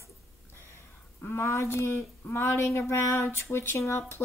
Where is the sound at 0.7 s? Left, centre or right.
Left.